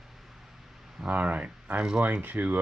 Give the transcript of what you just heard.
All right, I'm going to